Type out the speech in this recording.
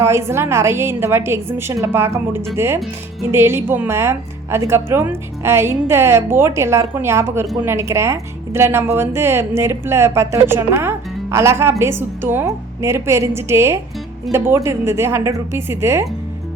டாய்ஸ்லாம் நிறைய இந்த வாட்டி எக்ஸிபிஷனில் பார்க்க முடிஞ்சுது. இந்த எலி பொம்மை, அதுக்கப்புறம் இந்த போட் எல்லாருக்கும் ஞாபகம் இருக்கும்னு நினைக்கிறேன். இதில் நம்ம வந்து நெருப்பில் பற்ற வச்சோன்னா அழகாக அப்படியே சுற்றும், நெருப்பு எரிஞ்சிட்டே. இந்த போட் இருந்தது. 100 ருபீஸ் இது.